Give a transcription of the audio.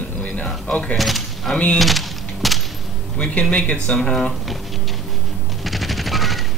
Not. Okay. I mean, we can make it somehow.